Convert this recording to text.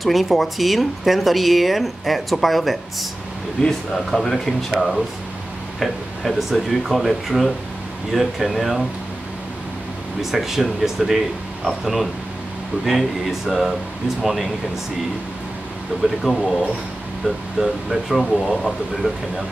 2014, 10:30 a.m. at Toa Payoh Vets. This Cavalier King Charles had a surgery called lateral ear canal resection yesterday afternoon. Today is this morning you can see the vertical wall, the lateral wall of the vertical canal.